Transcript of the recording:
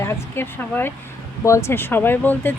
আজকে সবাই বলছে, সবাই বলতে।